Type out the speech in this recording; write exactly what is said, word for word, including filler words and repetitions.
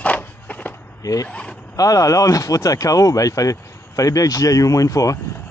Et ah là là, on a frotté un carreau. Bah, il fallait, fallait bien que j'y aille au moins une fois. Hein.